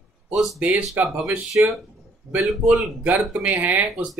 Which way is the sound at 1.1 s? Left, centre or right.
Centre.